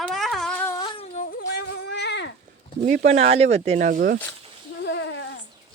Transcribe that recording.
मी पण आले होते ना ग.